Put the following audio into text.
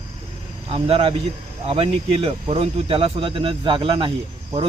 आमदार अभिजित आबांनी केलं, परंतु त्यालासुद्धा त्यांना जागला नाही. परंतु.